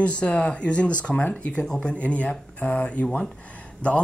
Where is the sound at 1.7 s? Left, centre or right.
Centre.